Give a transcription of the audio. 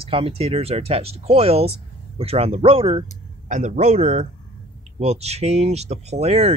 Commutators are attached to coils, which are on the rotor, and the rotor will change the polarity.